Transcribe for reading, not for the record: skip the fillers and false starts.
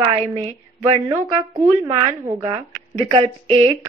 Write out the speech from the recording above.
Y में वर्णों का कुल मान होगा। विकल्प 1।